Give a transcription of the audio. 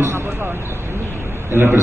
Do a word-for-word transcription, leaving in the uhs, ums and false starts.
En la